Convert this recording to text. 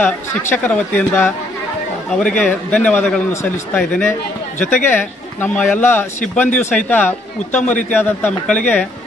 ಶಿಕ್ಷಕರ ವತಿಯಿಂದ ಅವರಿಗೆ ಧನ್ಯವಾದಗಳನ್ನು ಸಲ್ಲಿಸ್ತಾ ಇದ್ದೇನೆ. ಜೊತೆಗೆ ನಮ್ಮ ಎಲ್ಲ ಸಿಬ್ಬಂದಿಯು ಸಹಿತ ಉತ್ತಮ ರೀತಿಯಾದಂಥ ಮಕ್ಕಳಿಗೆ.